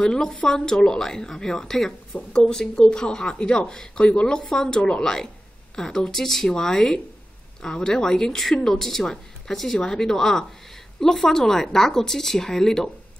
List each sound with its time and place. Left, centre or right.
0.0 s speech: centre